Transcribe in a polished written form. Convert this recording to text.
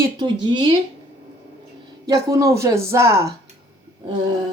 І тоді, як воно вже.